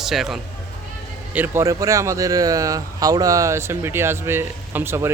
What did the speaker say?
এখন। এর পরে পরে আমাদের হাওড়া SMVT আসবে, হামসফর।